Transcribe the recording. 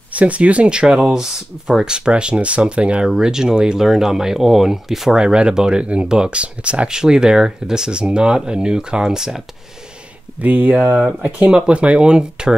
Since using treadles for expression is something I originally learned on my own before I read about it in books, it's actually there. This is not a new concept. I came up with my own term.